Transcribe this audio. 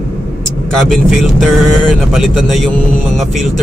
Cabin filter, napalitan na yung mga filter.